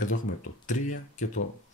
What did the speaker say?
Εδώ έχουμε το 3 και το